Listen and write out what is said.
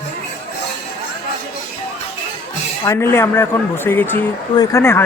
Finally আমরা এখন বসে গেছি। তো এখানে।